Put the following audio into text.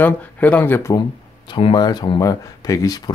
해당 제품 정말 정말 120%